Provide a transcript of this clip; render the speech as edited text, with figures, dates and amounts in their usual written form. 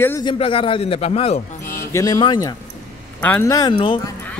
Él siempre agarra a alguien de pasmado. Tiene maña. A Nano.